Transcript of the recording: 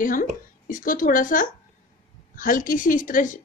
हम इसको थोड़ा सा हल्की सी इस तरह।